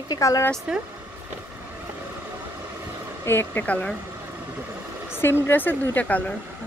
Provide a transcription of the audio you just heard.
একটি কালার আছে, এই একটা কালার, সেম ড্রেসের দুইটা কালার।